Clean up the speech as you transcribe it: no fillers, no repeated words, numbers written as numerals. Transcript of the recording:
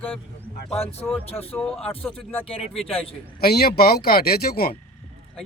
500, 600, 800 સુધીના કેરેટ વેચાય છે. અહીંયા ભાવ કાઢે છે કોણ?